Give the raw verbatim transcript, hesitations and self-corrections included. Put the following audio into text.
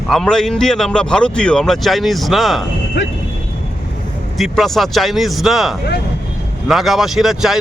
আমরা ইন্ডিয়ান, আমরা ভারতীয়, আমরা চাইনিজ না। তিপ্রাসা চাইনিজ না, নাগাবাসীরা চাই।